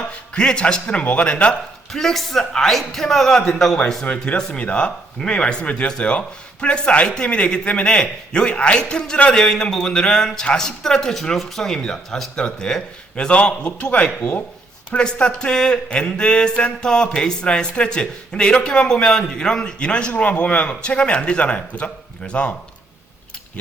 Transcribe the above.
그의 자식들은 뭐가 된다? flex item화가 된다고 말씀을 드렸습니다. 분명히 말씀을 드렸어요. flex item이 되기 때문에 여기 items라 되어 있는 부분들은 자식들한테 주는 속성입니다. 자식들한테. 그래서 auto가 있고 flex start, end, center, baseline, stretch. 근데 이렇게만 보면 이런 식으로만 보면 체감이 안 되잖아요. 그죠? 그래서.